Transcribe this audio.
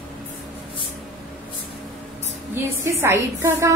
ये इसके साइड का काम।